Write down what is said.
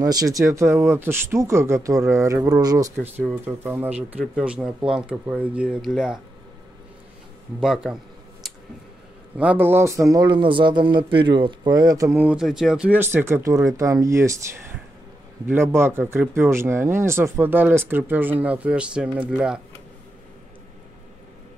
Значит, это вот штука, которая ребро жесткости, вот это, она же крепежная планка, по идее, для бака. Она была установлена задом наперед, поэтому вот эти отверстия, которые там есть для бака крепежные, они не совпадали с крепежными отверстиями для